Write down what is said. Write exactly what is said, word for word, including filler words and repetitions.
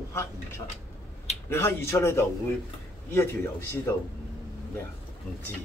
刻意出，你刻意出咧就會呢一條游絲就唔咩啊？唔自然。